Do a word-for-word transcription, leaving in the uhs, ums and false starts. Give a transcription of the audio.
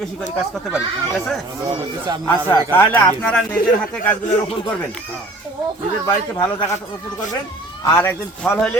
বেশি করে কাজ করতে পারি, ঠিক আছে? আচ্ছা, তাহলে আপনারা নিজের হাতে গাছগুলো রোপণ করবেন, নিজের বাড়িতে ভালো জায়গা রোপণ করবেন, আর একদিন ফল হলে।